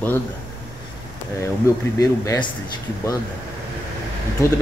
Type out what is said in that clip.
Quimbanda, o meu primeiro mestre de Quimbanda. Em toda a